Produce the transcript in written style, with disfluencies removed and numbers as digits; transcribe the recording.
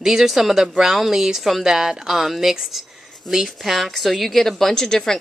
These are some of the brown leaves from that mixed leaf pack. So you get a bunch of different